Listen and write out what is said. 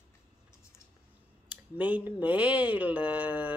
Mijn mail.